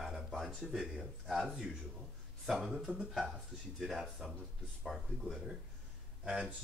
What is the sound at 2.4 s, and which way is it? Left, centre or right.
Speech, centre.